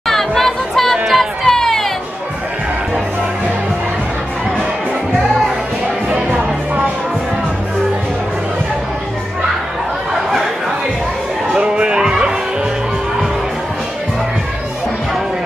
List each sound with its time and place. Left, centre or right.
0.0 s chatter: centre
1.0 s a sound: centre
6.0 s music: centre
11.5 s music: right